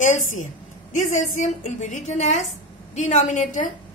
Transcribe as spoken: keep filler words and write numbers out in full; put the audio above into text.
L C M. This L C M will be written as denominator.